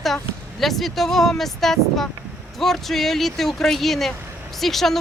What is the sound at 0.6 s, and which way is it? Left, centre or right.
Speech, centre.